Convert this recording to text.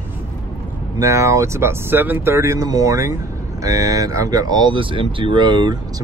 Now it's about 7:30 in the morning and I've got all this empty road to